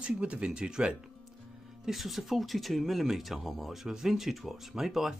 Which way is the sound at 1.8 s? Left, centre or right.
Centre.